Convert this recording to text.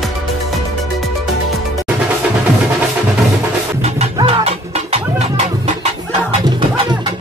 (no speech)